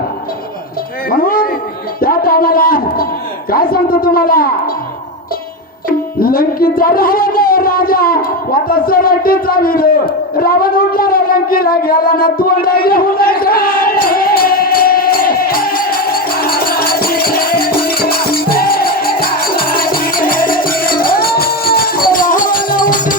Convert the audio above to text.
म्हणून त्या टायमाला काय सांगतो तुम्हाला, लंकीचा रावण राजा वाटा सराटीचा वीर, रावण उठला रे लंकीला गेला ना तोंड घेऊन. रावण.